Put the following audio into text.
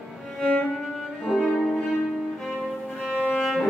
(no speech)